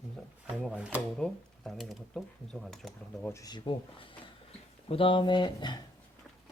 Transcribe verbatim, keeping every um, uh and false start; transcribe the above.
발목 안쪽으로, 그 다음에 이것도 금속 안쪽으로 넣어주시고, 그 다음에.